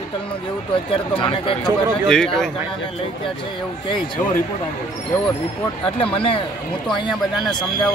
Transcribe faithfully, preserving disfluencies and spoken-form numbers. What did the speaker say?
હોસ્પિટલનું જેવું તો અત્યારે તો મને કંઈ ખબર નથી, ચાર જણાને લઈ ગયા છે એવું કહે છે. એવો રિપોર્ટ આવ્યો? એવો રિપોર્ટ એટલે મને, હું તો અહીંયા બધાને સમજાવવા.